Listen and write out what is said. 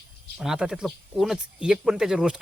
पण आता त्यातलं कोणच एक पण त्याच्या रोस्ट.